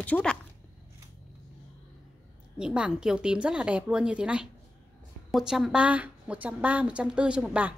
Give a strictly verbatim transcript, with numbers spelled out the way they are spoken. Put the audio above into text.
Chút ạ. Những bảng kiều tím rất là đẹp luôn như thế này. một trăm ba mươi, một trăm ba mươi, một trăm tư mươi cho một bảng.